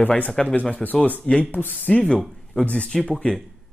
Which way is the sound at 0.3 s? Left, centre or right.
Centre.